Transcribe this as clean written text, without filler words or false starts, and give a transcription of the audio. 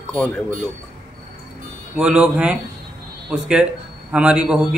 कौन है वो लोग? वो लोग हैं उसके हमारी बहू के।